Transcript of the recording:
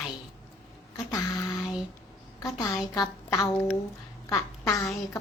กระต่าย กระต่ายกับเต่า กระต่ายกับ